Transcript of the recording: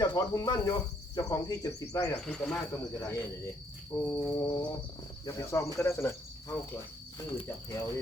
จ้าถอนหุ่นมั่นอยู่เจ้าของที่70ไร่น่ะเพิ่นก็มาตัวมือก็ได้ นี่เลย โอ้อย่าไปซ่อมมันก็ได้สนะ เฮาก็ซื้อจากแถวนี้